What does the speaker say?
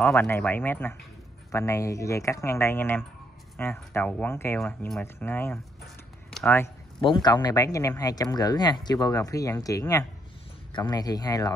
Đó, vành này 7 m nè. Vành này dây cắt ngang đây nha anh em ha, đầu quấn keo nè, nhưng mà nói rồi 4 cộng này bán cho anh em 250 ha, chưa bao gồm phí vận chuyển nha. Cộng này thì hai loại.